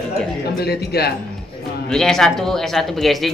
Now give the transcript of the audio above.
Ambil D3. Dulunya S1 PGSD.